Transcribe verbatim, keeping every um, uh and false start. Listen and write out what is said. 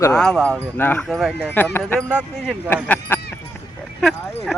કરવા? આવા આવે. ના. કરવા એટલે તમને તો એમ લાગતું છે ને કે આ. હા, એ.